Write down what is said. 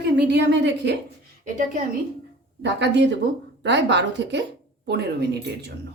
মিডিয়ামে রেখে এটাকে আমি ঢাকা দিয়ে দেবো প্রায় 12 থেকে 15 মিনিটের জন্য।